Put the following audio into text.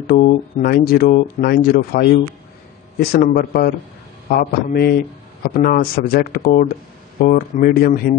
290905। इस नंबर पर आप हमें अपना सब्जेक्ट कोड और मीडियम हिंदी।